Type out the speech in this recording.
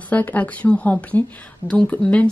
Sac Action rempli, donc même